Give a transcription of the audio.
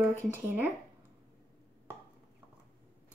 Your container.